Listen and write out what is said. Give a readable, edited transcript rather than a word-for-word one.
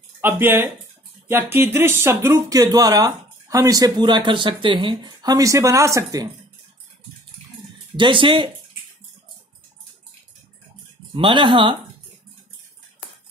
अव्यय या कीदृश शब्दरूप के द्वारा हम इसे पूरा कर सकते हैं, हम इसे बना सकते हैं। जैसे मनः।